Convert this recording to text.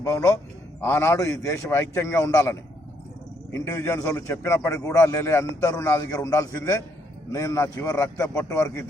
ఆనాడు ఈ దేశం ఐక్యంగా ఉండాలని ఇంటెలిజెన్స్ వాళ్ళు చెప్పినప్పటికీ కూడా లేలే అందరూ నా దగ్గర ఉండాల్సిందే, నేను నా చివరి రక్త బొట్టు వరకు.